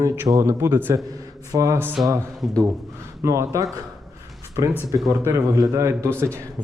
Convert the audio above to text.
Чого не буде, це фасаду. Ну а так, в принципі, квартири виглядають досить.